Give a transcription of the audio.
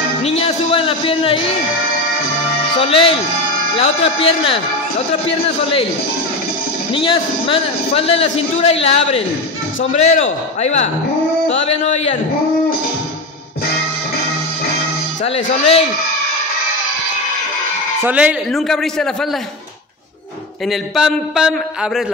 Niñas, suban la pierna ahí. Soleil, la otra pierna, Soleil. Niñas, falda en la cintura y la abren. Sombrero, ahí va. Todavía no oían. Sale, Soleil. Soleil, ¿nunca abriste la falda? En el pam, pam, abres la